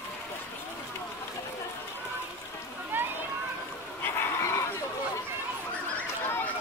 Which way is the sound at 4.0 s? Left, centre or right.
Left.